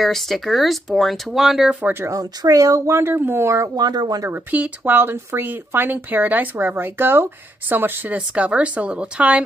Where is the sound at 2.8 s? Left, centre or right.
Right.